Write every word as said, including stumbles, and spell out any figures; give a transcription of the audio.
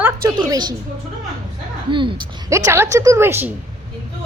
চালাক চতুর বেশি। ছোট মানুষ, তাই না? হুম, এ চালাক চতুর বেশি। কিন্তু।